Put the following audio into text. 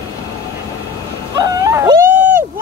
Ooh!